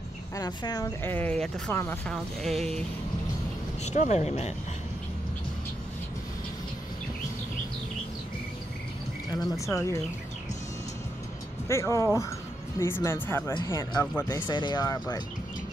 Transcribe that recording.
And I found at the farm, I found a strawberry mint. And I'm gonna tell you, these mints have a hint of what they say they are, but